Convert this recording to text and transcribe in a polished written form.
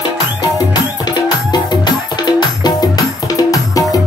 (no speech)